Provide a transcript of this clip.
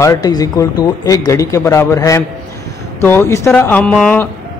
Heart is equal to एक घड़ी के बराबर है। तो इस तरह हम।